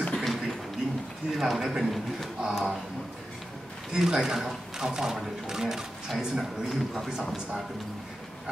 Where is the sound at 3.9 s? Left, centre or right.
Centre.